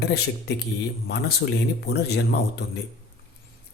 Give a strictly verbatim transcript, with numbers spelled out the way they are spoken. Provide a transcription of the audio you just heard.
శక్తికి మనసు లేని పునర్జన్మ అవుతుంది.